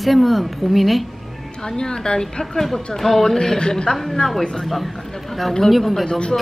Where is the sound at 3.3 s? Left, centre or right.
Centre.